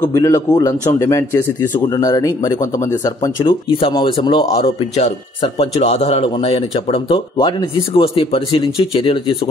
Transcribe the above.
బిల్లులకు లంచం డిమాండ్ చేసి తీసుకుంటున్నారని మరికొంతమంది సర్పంచులు ఈ సమావేశంలో ఆరోపించారు. సర్పంచులు ఆధారాలు ఉన్నాయని చెప్పడంతో వాటిని తీసుకువస్తే పరిశీలించి చర్యలు తీసుకుంటామన్నారు.